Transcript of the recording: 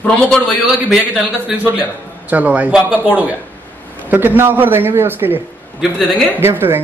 Promo code वही होगा कि भैया के चैनल का स्क्रीनशॉट लेना। चलो भाई, वो आपका कोड हो गया। तो कितना ऑफर देंगे भैया उसके लिए? गिफ्ट दे देंगे। गिफ्ट देंगे।